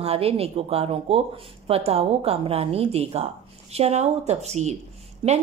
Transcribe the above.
तुम्हारे नेकोकारों को फ़तह व कामरानी देगा। शरह तफसीर। मैंने।